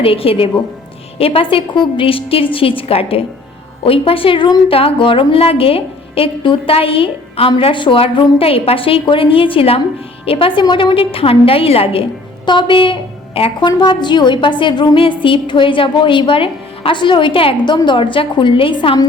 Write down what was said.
রেখে দেব। এপাশে খুব বৃষ্টির ছিচ কাটে, ওই পাশের রুমটা গরম লাগে একটু, তাই আমরা শোয়ার রুমটা এপাশেই করে নিয়েছিলাম। এপাশে মোটামুটি ঠান্ডাই লাগে। তবে এখন ভাবছি ওই পাশের রুমে শিফট হয়ে যাব এইবারে। আসলে ওইটা একদম দরজা খুললেই সামনে।